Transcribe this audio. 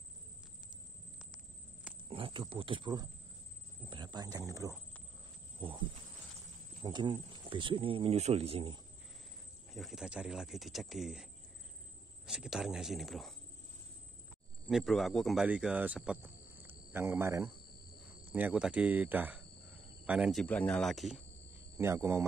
Aduh, putus bro. Ini benar panjang nih bro. Oh, mungkin besok ini menyusul di sini. Ayo kita cari lagi, dicek di sekitarnya sini bro. Ini bro, aku kembali ke spot yang kemarin. Ini aku tadi udah panen cibloknya lagi. Ini aku mau